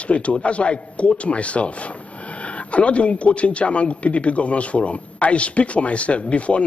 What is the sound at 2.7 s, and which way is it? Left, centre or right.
A man's voice, left.